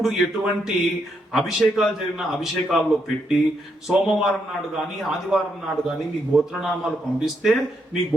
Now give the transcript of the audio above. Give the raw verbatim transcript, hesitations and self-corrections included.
ఎటువంటి అభిషేకాలు జరిగిన అభిషేకాల్లో పెట్టి సోమవారం నాడు కానీ ఆదివారం నాడు కానీ మీ గోత్రనామాలు పంపిస్తే మీ.